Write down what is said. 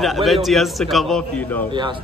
That Mendy has to come off, you know. He has.